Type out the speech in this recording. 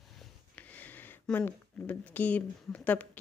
मन की तब।